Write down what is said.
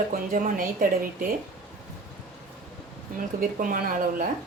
கொஞ்சமாக நெய் தடவிட்டு நம்மளுக்கு விருப்பமான அளவில்.